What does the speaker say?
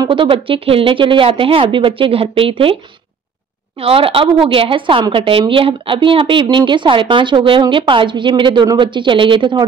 को तो बच्चे खेलने चले जाते हैं, अभी बच्चे घर पे ही थे। और अब हो गया है शाम का टाइम। ये अभी यहाँ पे इवनिंग के 5:30 हो गए होंगे। 5 बजे मेरे दोनों बच्चे चले गए थे थोड़ा।